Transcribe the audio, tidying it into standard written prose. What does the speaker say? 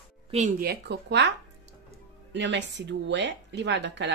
Quindi ecco qua, ne ho messi due, li vado a calare.